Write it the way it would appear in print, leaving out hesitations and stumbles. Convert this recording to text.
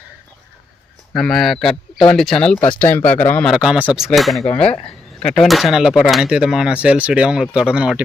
நம்ம Kattavandi channel first time பார்க்குறவங்க மறக்காமல் சப்ஸ்கிரைப் பண்ணிக்கோங்க. கட்டவண்டி சேனலில் போடுற அனைத்து விதமான சேல்ஸ் வீடியோ உங்களுக்கு தொடர்ந்து.